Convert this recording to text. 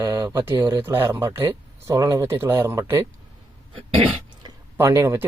பற்றி ஒரு 900 பாட்டு, சோழனை பற்றி 900 பாட்டு, பாண்டியனை பற்றி.